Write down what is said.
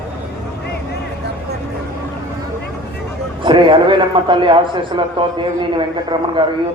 శ్రీ అలివేలమ్మ తల్లి ఆశీస్సులతో దేవినేని వెంకటరమణ గారు.